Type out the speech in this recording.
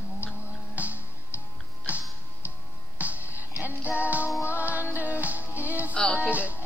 And I wonder if Oh, okay, good.